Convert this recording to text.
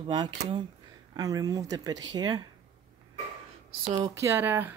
Vacuum and remove the pet hair. So Kiara.